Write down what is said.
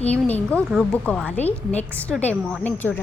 Evening రుబ్బుకోవాలి. Next day morning చూడండి.